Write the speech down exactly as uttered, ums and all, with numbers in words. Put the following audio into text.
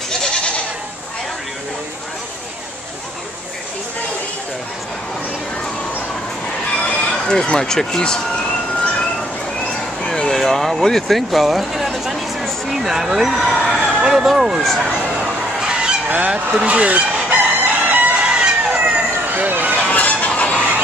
Okay. There's my chickies. There they are. What do you think, Bella? Look at how the bunnies are. See, Natalie. What are those? That's pretty weird. Okay.